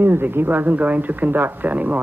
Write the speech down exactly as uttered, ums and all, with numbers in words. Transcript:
Music. He wasn't going to conduct anymore.